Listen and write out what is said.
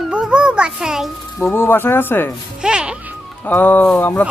বুবু বাসায়। বুবু বাসায় আছে? হ্যাঁ। ও, আমরা।